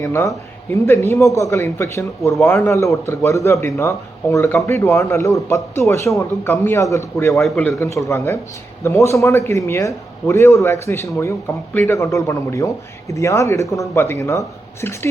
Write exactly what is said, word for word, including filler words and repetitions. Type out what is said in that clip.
இந்த pneumococcal infection ஒரு வாழ்நாளில் ஒருத்தருக்கு வருது அப்படின்னா அவங்களோட கம்ப்ளீட் வாழ்நாளில் ஒரு பத்து வருஷம் வரைக்கும் கம்மியாகக்கூடிய வாய்ப்புகள் இருக்குன்னு சொல்கிறாங்க. இந்த மோசமான கிருமியை ஒரே ஒரு வேக்சினேஷன் மூலியம் கம்ப்ளீட்டாக கண்ட்ரோல் பண்ண முடியும். இது யார் எடுக்கணும்னு பார்த்தீங்கன்னா சிக்ஸ்டி.